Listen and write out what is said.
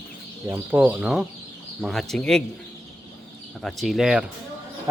Yan po, no? Mga hatching egg. Naka-chiller.